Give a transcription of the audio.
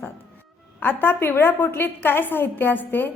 आता पिवळ्या पोटलीत काय साहित्य असते?